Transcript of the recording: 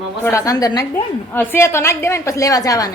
થોડાક અંદર નાખી દે ને, છે તો નાખી દેવાય ને, પછી લેવા જવાના.